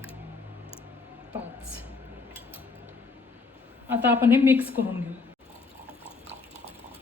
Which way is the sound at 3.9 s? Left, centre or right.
Centre.